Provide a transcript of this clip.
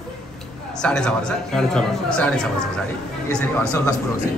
6.5 वर्ष। 6.5 वर्ष। 6.5 वर्ष पछाडि यसरी हर्षोल्लासपूर्वक चाहिँ।